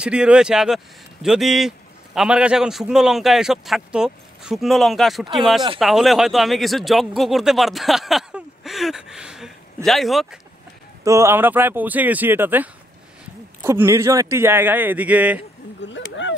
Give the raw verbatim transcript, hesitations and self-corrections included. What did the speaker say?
ছিটিয়ে রয়েছে। আগে যদি আমার কাছে এখন শুকনো লঙ্কা এসব থাকতো, শুকনো লঙ্কা শুটকি মাছ, তাহলে হয়তো আমি কিছু যজ্ঞ করতে পারতাম। যাই হোক, তো আমরা প্রায় পৌঁছে গেছি এটাতে। খুব নির্জন একটি জায়গায়, এদিকে।